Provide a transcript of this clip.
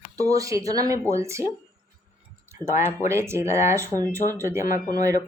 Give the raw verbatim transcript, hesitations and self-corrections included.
তো সেই জন্য আমি বলছি, দয়া করে যেগুলো যারা শুনছো, যদি আমার কোনো এরকম।